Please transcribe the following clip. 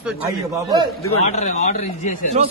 అయ్యో బాబు. వాటర్ ఇది చేశారు.